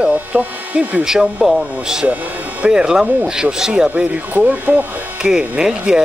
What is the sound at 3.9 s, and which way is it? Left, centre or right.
Speech, right.